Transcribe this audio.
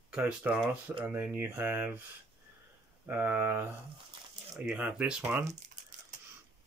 Co-stars, and then you have this one.